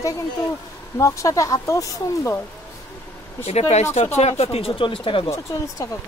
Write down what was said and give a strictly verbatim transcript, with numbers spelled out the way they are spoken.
এটা কিন্তু নকশাটা এত সুন্দর। এটা প্রাইসটা হচ্ছে আপনার তিনশো চল্লিশ টাকা গজ। তিনশো চল্লিশ টাকা।